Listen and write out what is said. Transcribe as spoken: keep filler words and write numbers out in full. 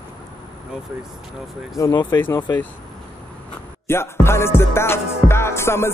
No face, no face. No, no face, no face. Yeah, hundreds to thousands, summers.